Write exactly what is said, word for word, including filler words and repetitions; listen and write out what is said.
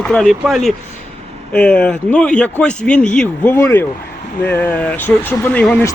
Тралі-палі. Е, ну, якось він їх говорив, е, що, щоб вони його не.